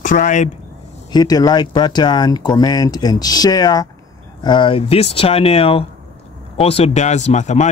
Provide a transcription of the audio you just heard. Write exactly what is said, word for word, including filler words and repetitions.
Subscribe, hit the like button, comment and share. Uh, this channel also does mathematics.